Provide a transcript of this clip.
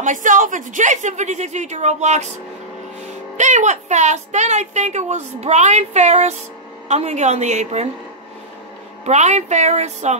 Myself, it's Jason56 Future Roblox. They went fast. Then I think it was Brian Ferris. I'm going to get on the apron. Brian Ferris.